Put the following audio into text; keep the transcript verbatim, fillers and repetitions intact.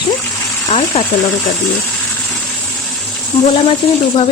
আর কাঁচা লঙ্কা দিয়ে। ভোলা মাছ আমি দুভাবে।